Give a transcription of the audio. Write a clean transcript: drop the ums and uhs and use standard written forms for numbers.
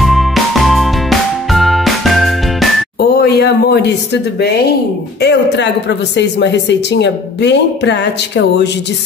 Oi, amores, tudo bem? Eu trago para vocês uma receitinha bem prática hoje de